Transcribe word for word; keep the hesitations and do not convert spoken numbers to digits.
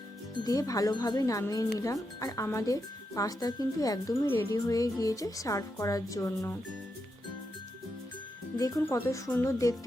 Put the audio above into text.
দিয়ে ভালোভাবে নামিয়ে নিলাম। আর আমাদের পাস্তা কিন্তু একদমই রেডি হয়ে গিয়েছে সার্ভ করার জন্য। দেখুন কত সুন্দর দেখতে।